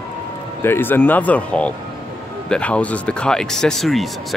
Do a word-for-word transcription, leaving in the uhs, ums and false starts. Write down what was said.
There is another hall that houses the car accessories section.